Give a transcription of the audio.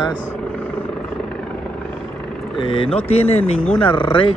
No tiene ninguna regla.